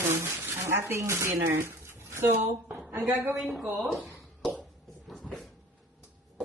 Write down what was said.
Ang ating dinner. So, ang gagawin ko,